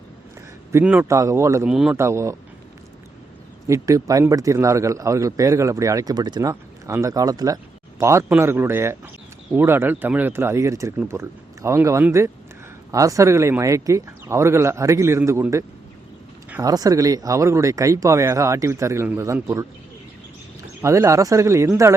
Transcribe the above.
பின்னோட்டாகவோ அல்லது முன்னோட்டாகவோ இட்டு பயன்படுத்தியிருந்தார்கள். அவர்கள் பெயர்கள் அப்படி அழைக்கப்பட்டுச்சுன்னா அந்த காலத்தில் பார்ப்பனர்களுடைய ஊடாடல் தமிழகத்தில் அதிகரிச்சிருக்குன்னு பொருள். அவங்க வந்து அரசர்களை மயக்கி அவர்கள் அருகில் இருந்து கொண்டு அரசர்களை அவர்களுடைய கைப்பாவையாக ஆட்டிவித்தார்கள் என்பதுதான் பொருள். அதில் அரசர்கள் எந்த